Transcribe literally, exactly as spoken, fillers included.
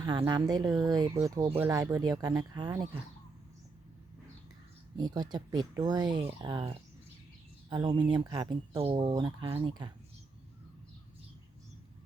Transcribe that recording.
หาน้ำได้เลย เบอร์โทรเบอร์ไลน์เบอร์เดียวกันนะคะนี่ค่ะ นี่ก็จะปิดด้วย อลูมิเนียมขาเป็นโตนะคะนี่ค่ะ